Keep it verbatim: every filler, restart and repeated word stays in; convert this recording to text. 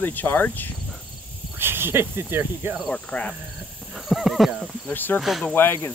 They charge? There you go. Or crap. There they go. They're circled the wagons.